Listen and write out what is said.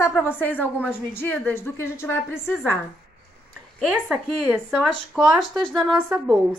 Para vocês algumas medidas do que a gente vai precisar. Essa aqui são as costas da nossa bolsa.